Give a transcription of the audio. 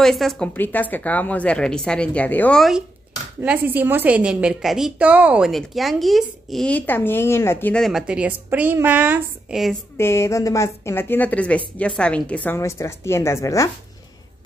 Estas compritas que acabamos de realizar el día de hoy, las hicimos en el mercadito o en el tianguis y también en la tienda de materias primas, ¿dónde más? En la tienda 3 veces, ya saben que son nuestras tiendas, ¿verdad?